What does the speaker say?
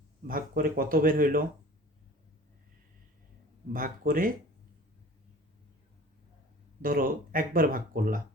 ভাগ করে কত বের হইল? ভাগ করে ধরো একবার ভাগ করলা।